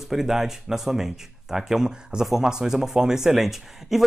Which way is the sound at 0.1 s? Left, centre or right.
Centre.